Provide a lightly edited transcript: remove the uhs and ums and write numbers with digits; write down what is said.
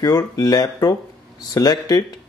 Your laptop, select it.